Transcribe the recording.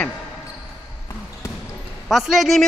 Последняя минута.